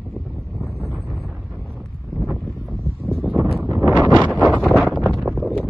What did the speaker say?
(no speech)